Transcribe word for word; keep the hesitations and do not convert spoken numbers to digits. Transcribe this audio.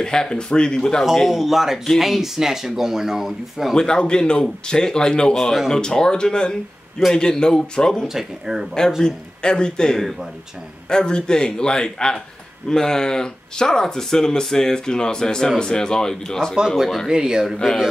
Happen freely without getting whole lot of getting, chain snatching going on. You feel me? Without getting no chain, like no uh no charge or nothing. You ain't getting no trouble. I'm taking everybody. Every chain. Everything. Everybody chain. Everything. Like I man, shout out to CinemaSins, cause you know what I'm saying. CinemaSins always be doing some good I fuck with work. the video. The video.